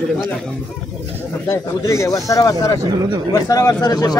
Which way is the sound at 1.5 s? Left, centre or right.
Left.